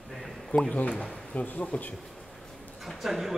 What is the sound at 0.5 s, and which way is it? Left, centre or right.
A man's voice, left.